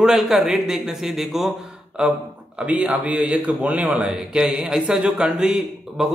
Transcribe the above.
Crude oil का rate देखने से देखो, अब अभी एक बोलने वाला है क्या ये, ऐसा जो कंट्री बहुत।